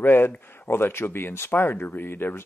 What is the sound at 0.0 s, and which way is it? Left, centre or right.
Speech, left.